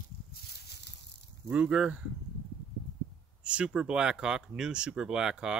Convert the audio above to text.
Ruger Super Blackhawk, new Super Blackhawk.